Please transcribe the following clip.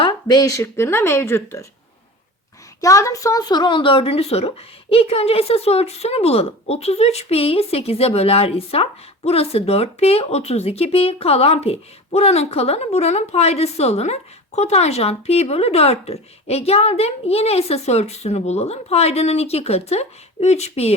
B şıkkında mevcuttur. Geldim son soru, 14. soru. İlk önce esas ölçüsünü bulalım. 33 pi'yi 8'e böler isem burası 4 pi, 32 pi, kalan pi. Buranın kalanı buranın paydası alınır. Kotanjant pi bölü 4'tür. Geldim yine esas ölçüsünü bulalım. Paydanın 2 katı 3 pi.